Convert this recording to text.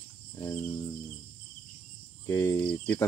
And kay Tita.